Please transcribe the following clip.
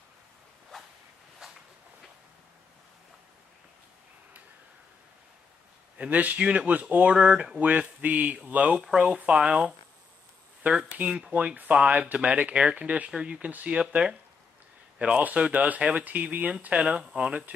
And this unit was ordered with the low profile 13.5 Dometic air conditioner you can see up there. It also does have a TV antenna on it.